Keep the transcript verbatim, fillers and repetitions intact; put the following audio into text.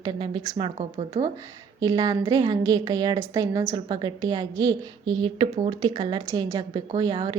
ಹಿಟ್ಟನ್ನು ಮಿಕ್ಸ್ ಮಾಡ್ಕೋಬೋದು. ಇಲ್ಲ ಅಂದರೆ ಹಾಗೆ ಕೈಯಾಡಿಸ್ತಾ ಇನ್ನೊಂದು ಸ್ವಲ್ಪ ಗಟ್ಟಿಯಾಗಿ ಈ ಹಿಟ್ಟು ಪೂರ್ತಿ ಕಲರ್ ಚೇಂಜ್ ಆಗಬೇಕು. ಯಾವ.